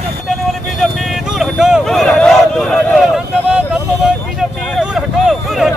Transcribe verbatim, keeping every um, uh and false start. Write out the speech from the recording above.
देने वाली बीजेपी दूर हटो, दूर हटो, दूर हटो। धन्यवाद धन्यवाद बीजेपी दूर हटो, दूर हटो।